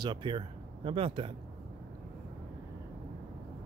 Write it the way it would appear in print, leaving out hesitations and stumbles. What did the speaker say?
Up here. How about that?